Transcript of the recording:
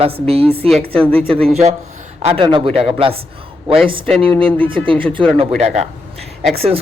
Plus BEC exchange দিচ্ছে 398 টাকা plus western union দিচ্ছে 394 টাকা। এক্সচেঞ্জ।